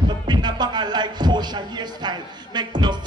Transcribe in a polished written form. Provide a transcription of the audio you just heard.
Up in a banger like Porsche hairstyle. Make no.